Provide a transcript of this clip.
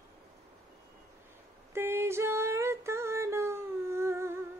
Teijarta नं।